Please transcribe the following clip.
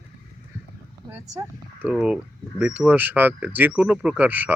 হয়েছে। তো বেতুয়া শাক যে কোনো প্রকার শাক।